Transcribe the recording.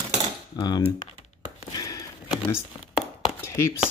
And this tape